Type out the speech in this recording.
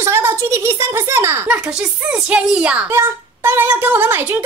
至少要到 GDP 3% 嘛，那可是4000亿呀！对啊，当然要跟我们买军。